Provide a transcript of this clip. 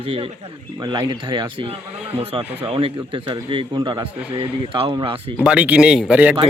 যে লাইনের ধারে আসি, মশা টশা অনেক অত্যাচার, যে গুন্ডার আসতেছে এদিকে, তাও আমরা আসি। বাড়ি কি নেই? বাড়ি একদম।